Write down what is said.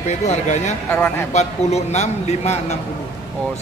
Itu harganya R1M. 46.560. Oh,